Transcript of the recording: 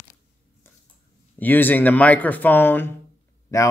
Using the microphone. Now